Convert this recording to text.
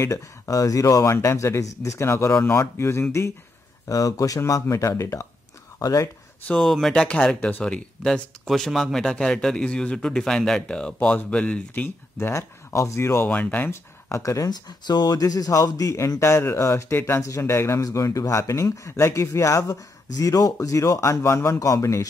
0 or 1 times, that is, this can occur or not using the question mark metadata. Alright, so metacharacter, sorry, that's question mark metacharacter is used to define that possibility there of 0 or 1 times occurrence. So this is how the entire state transition diagram is going to be happening. Like if we have 0 0 and 1 1 combination.